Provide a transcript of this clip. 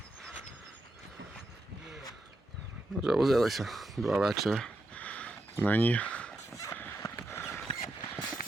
Вже возилися два вечори на ній.